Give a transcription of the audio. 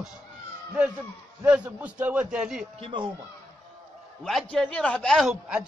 لازم مستوى دليل كيما هما. وعجالي راه معاهم.